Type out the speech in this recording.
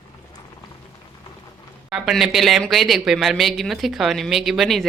આપણને પેલા એમ કહી દે કે ભાઈ, મારે મેગી નથી ખાવાની, મેગી બની જાય.